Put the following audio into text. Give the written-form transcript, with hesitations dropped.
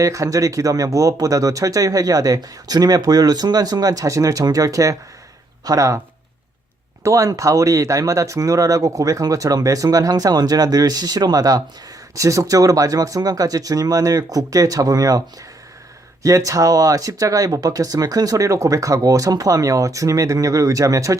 간절히 기도하며 무엇보다도 철저히 회개하되 주님의 보혈로 순간순간 자신을 정결케 하라. 또한 바울이 날마다 죽노라라고 고백한 것처럼 매 순간 항상 언제나 늘 시시로마다 지속적으로 마지막 순간까지 주님만을 굳게 잡으며 옛 자아와 십자가에 못 박혔음을 큰 소리로 고백하고 선포하며 주님의 능력을 의지하며.